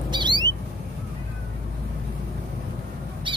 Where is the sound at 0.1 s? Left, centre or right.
Centre.